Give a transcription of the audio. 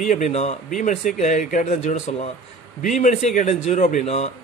அப்படின்னா B minus A greater than ஜீரோன்னு சொல்லலாம். B minus A greater than zero அப்படின்னா.